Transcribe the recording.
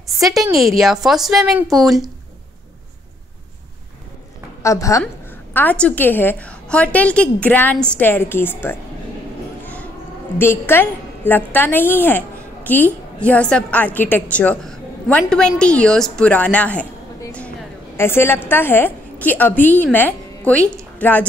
Sitting area for swimming pool. अब हम आ चुके हैं होटल के ग्रैंड स्टेयरकेस पर। देखकर लगता नहीं है कि यह सब आर्किटेक्चर 120 इयर्स पुराना है। ऐसे लगता है कि अभी मैं कोई राजा।